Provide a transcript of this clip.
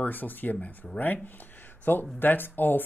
PersoCMS, right? So that's all